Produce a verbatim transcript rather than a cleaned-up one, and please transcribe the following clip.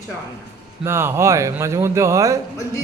হয় না। না, হয়, মাঝে মধ্যে হয়।